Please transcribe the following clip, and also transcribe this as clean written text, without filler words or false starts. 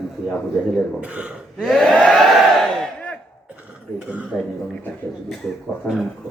তুই আবু জাহেলের বংশধর। এইখানে ডাইনে বামে তাকিয়ে যদি কেউ কথা না।